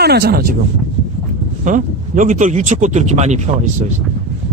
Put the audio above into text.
하잖아 지금. 어? 여기 또 유채꽃도 이렇게 많이 펴 있어.